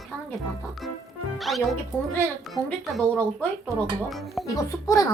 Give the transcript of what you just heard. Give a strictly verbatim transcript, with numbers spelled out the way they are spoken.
하는 게 맞아? 아, 여기 봉지에 봉지째 넣으라고 써있더라고요. 이거 숯불에.